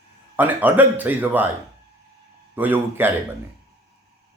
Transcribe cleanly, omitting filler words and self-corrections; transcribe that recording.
અને અડગ થઈ જવાય તો એવું ક્યારે બને?